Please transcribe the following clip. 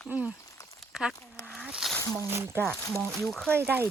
คัก หม่องนี้กะหม่องอิ๋วเคยได้